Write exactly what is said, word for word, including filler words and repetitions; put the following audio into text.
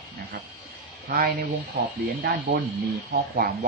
นะครับ ภายในวงขอบเหรียญด้านบนมีข้อความ